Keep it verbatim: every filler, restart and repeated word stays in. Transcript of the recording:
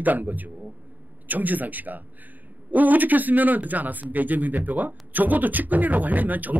있다는 거죠. 정진상 씨가. 오죽했으면은 되지 않았습니까? 이재명 대표가 적어도 측근이라고 하려면 정